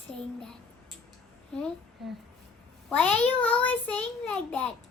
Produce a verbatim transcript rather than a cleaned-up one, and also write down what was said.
Saying that? Hmm? Why are you always saying like that?